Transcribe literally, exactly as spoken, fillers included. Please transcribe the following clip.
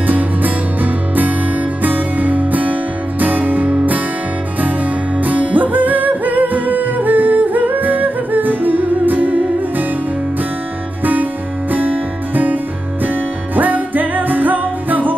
Well, the devil called the